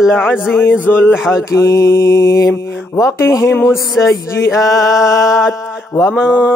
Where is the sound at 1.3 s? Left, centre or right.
Left.